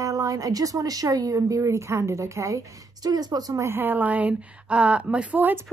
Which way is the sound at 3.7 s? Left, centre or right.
Right.